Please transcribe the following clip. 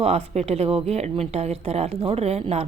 ಹಾಸ್ಪಿಟಲ್ಗೆ ಹೋಗಿ ಅಡ್ಮಿಟ್ ಆಗಿರ್ತಾರೆ. ಅದು ನೋಡ್ರೆ.